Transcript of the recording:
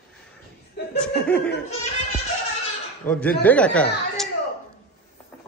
ಹೋಗಿ ಬೇಗ ಅಕ್ಕ.